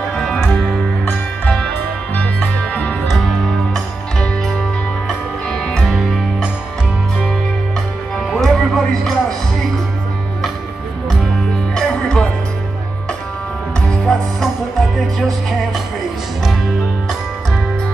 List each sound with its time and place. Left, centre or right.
0.1 s music: centre
5.0 s music: centre
5.9 s music: centre
8.4 s music: centre
11.7 s music: centre
13.7 s music: centre